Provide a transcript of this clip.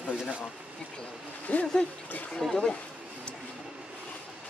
ហើយទៅណាអស់នេះស៊ីទៅចុះវិញ។